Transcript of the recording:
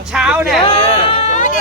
เช้าเนี่ย